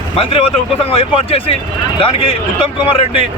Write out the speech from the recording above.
మంత్రివర్గ ఉపసంఘం ఏర్పాటు చేసి దానికి ఉత్తమ్ కుమార్ రెడ్డిని.